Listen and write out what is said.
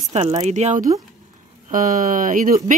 ಅಲ್ಲ, ಇದು ಯಾವುದು, ಇದು.